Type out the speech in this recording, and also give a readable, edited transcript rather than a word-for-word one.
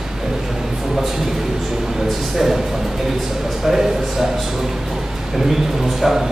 Diciamo, informazioni che credo siano utili al sistema, che fanno chiarezza, trasparenza e soprattutto permettono uno scambio.